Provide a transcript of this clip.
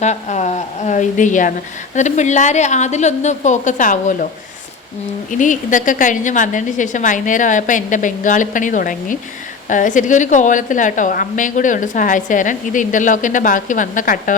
ഇത് ചെയ്യാമെന്ന്. എന്നിട്ട് പിള്ളേർ അതിലൊന്ന് ഫോക്കസ് ആവുമല്ലോ. ഇനി ഇതൊക്കെ കഴിഞ്ഞ് വന്നതിന് ശേഷം വൈകുന്നേരം ആയപ്പോൾ എന്റെ ബംഗാളിപ്പണി തുടങ്ങി. ശരിക്കും ഒരു കോലത്തിലാട്ടോ, അമ്മയും കൂടെ ഉണ്ട് സഹായിച്ചു തരാൻ. ഇത് ഇന്റർലോക്കിന്റെ ബാക്കി വന്ന കട്ട.